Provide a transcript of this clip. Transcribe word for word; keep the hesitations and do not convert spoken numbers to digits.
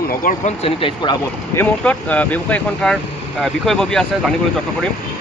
নগৰখন চেনিটাইজ কৰা হ'ব। এই মুহূৰ্তত ব্যৱসায়ী সন্থাৰ বিষয়ববীয়া আছে, জানিবলৈ যত্ন কৰিম।